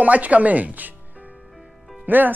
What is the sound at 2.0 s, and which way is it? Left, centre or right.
Speech, right.